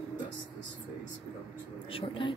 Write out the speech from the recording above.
Does this face belong to an Short time.